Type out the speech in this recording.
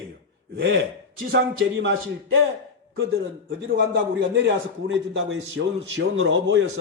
왜? 지상 재림하실 때 그들은 어디로 간다고 우리가 내려와서 구원해 준다고 해서 시온으로 모여서.